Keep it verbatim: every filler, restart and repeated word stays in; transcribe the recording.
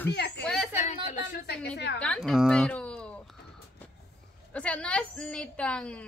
Puede ser no tan significante, Ah. pero... O sea, no es ni tan...